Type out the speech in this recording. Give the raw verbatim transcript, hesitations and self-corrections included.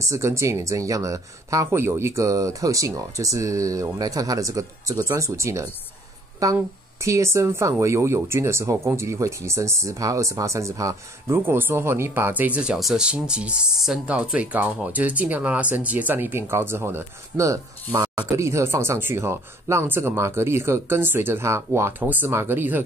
是跟剑远征一样呢，它会有一个特性哦，就是我们来看它的这个这个专属技能，当贴身范围有友军的时候，攻击力会提升十趴、二十趴、三十趴。如果说哈，你把这只角色星级升到最高哈，就是尽量让它升级，战力变高之后呢，那玛格丽特放上去哈，让这个玛格丽特跟随着他，哇，同时玛格丽特。